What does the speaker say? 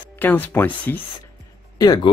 15.6 et à gauche.